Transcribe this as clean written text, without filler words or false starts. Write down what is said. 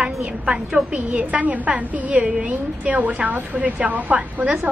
3年半就毕业。3年半毕业的原因是因为我想要出去交换。我那时候。